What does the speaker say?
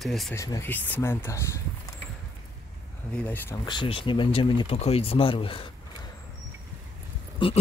Tu jesteśmy, jakiś cmentarz. Widać tam krzyż, nie będziemy niepokoić zmarłych.